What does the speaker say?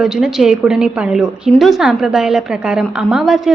రోజున చేయకూడని పనులు. హిందూ సాంప్రదాయాల ప్రకారం అమావాస్య